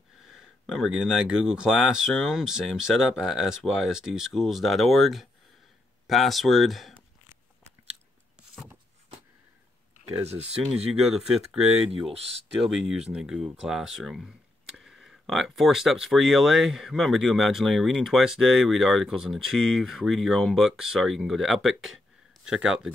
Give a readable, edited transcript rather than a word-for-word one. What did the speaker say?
Remember, get in that Google Classroom, same setup at sysdschools.org. Password. Because as soon as you go to fifth grade, you will still be using the Google Classroom. All right, 4 steps for ELA. Remember, do imaginary reading twice a day, read articles and achieve, read your own books, or you can go to Epic. Check out the